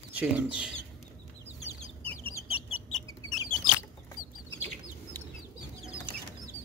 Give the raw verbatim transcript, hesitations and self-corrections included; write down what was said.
Change.